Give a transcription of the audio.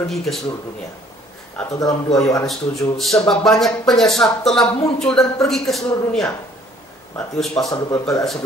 Pergi ke seluruh dunia. Atau dalam 2 Yohanes 7, sebab banyak penyesat telah muncul dan pergi ke seluruh dunia. Matius pasal 24 ayat 11.